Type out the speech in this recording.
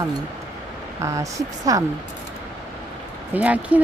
13. 그냥 키는.